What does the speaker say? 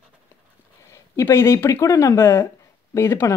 இப்போ இதை இப்படி கூட நம்ம இது பண்ணலாம்.